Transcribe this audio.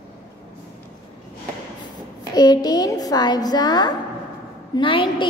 18 5 are 90.